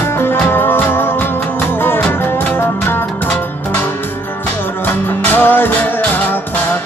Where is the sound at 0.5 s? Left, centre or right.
Left.